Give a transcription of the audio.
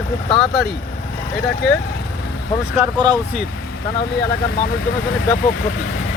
খুব তাড়াতাড়ি এটাকে সংস্কার করা উচিত, তা নাহলে এলাকার মানুষজনের জন্য ব্যাপক ক্ষতি।